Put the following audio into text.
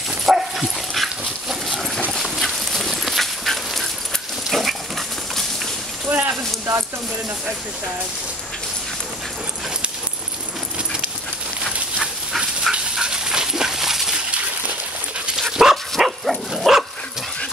What happens when dogs don't get enough exercise?